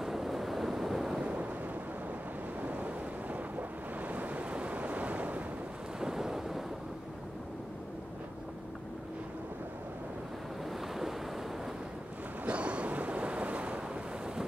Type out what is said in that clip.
(no speech)